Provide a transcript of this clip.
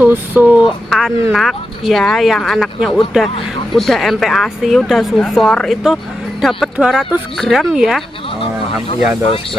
Susu anak ya, yang anaknya udah MPASI, udah sufor itu dapat 200 gram ya. Oh, ya 200 gram.